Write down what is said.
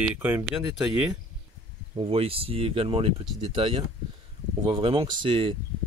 Quand même bien détaillé. On voit ici également les petits détails. On voit vraiment que c'est.